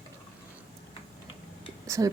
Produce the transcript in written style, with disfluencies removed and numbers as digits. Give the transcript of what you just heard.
ಸ್ವಲ್ಪ.